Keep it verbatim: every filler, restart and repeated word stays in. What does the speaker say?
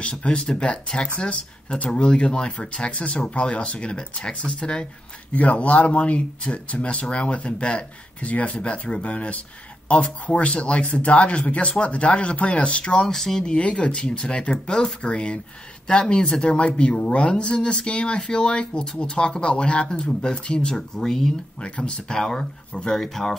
Supposed to bet Texas. That's a really good line for Texas, so we're probably also gonna bet Texas today. You got a lot of money to, to mess around with and bet because you have to bet through a bonus. Of course, it likes the Dodgers, but guess what? The Dodgers are playing a strong San Diego team tonight. They're both green. That means that there might be runs in this game, I feel like. We'll, we'll talk about what happens when both teams are green when it comes to power or very powerful.